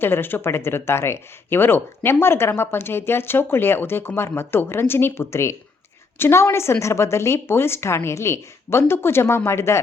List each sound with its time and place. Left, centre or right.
0.0 s a woman's voice: left